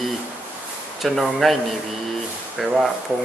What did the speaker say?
ကျွန်တော်ငိုက်နေပြီ แปลว่าผม